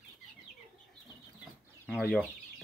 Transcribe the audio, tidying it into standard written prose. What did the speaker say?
Aí, ó.